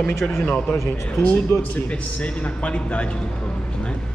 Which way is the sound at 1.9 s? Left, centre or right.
Left.